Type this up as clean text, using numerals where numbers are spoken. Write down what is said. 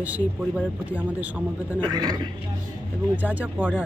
সেই পরিবারের প্রতি আমাদের সমবেদনা রইল এবং যা যা করার।